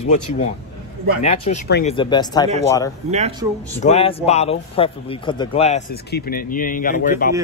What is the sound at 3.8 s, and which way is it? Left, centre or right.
Speech, left.